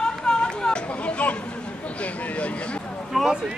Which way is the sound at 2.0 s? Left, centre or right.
Left.